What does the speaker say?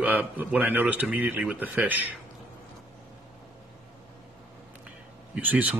What I noticed immediately with the fish. You see some